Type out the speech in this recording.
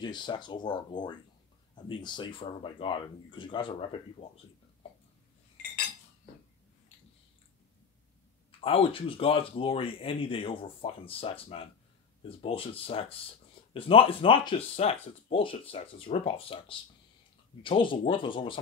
Sex over our glory and being saved forever by God, and because you guys are rapid people, obviously. I would choose God's glory any day over fucking sex, man. It's bullshit sex. It's not just sex, it's bullshit sex, it's rip-off sex. You chose the worthless over something.